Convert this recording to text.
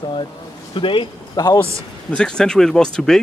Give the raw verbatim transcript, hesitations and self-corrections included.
Today, the house in the sixteenth century it was too big.